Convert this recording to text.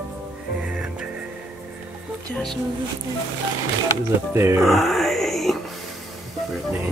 And Joshua's up there. Joshua's up there. Brittany.